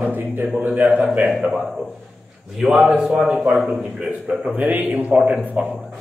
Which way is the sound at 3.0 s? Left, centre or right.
Centre.